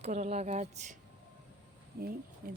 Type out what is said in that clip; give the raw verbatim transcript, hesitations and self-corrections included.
করলা গাছ এই।